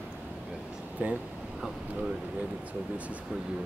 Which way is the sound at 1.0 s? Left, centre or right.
Right.